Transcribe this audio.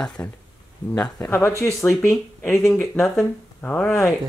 Nothing. Nothing. How about you, Sleepy? Anything? Nothing? All right.